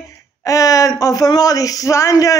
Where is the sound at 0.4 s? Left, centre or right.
Left.